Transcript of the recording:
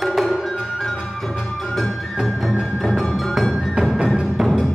(no speech)